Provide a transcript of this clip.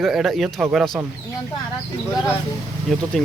এডে ইয়ত হ ঘর আছন? ইয়ান তো আঁরা তিন ঘর আছি। ইয়ত তো তিন।